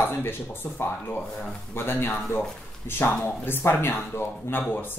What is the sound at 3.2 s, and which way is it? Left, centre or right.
Speech, left.